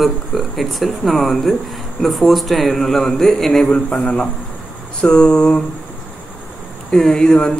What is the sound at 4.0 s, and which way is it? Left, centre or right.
A man's voice, centre.